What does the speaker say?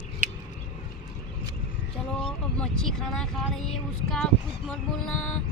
चलो, अब मच्छी खाना खा रही है, उसका कुछ मत बोलना।